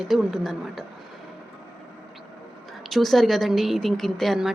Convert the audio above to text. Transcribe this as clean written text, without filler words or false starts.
అయితే ఉంటుందన్నమాట. చూసారు కదండి, ఇది ఇంక ఇంతే అనమాట.